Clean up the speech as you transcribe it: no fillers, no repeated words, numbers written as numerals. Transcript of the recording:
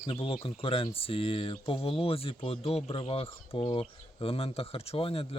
Не було конкуренції по волозі, по добривах, по елементах харчування для.